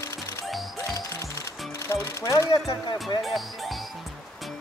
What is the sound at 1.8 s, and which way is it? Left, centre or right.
Speech, left.